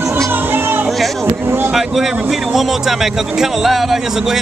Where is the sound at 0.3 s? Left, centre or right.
Right.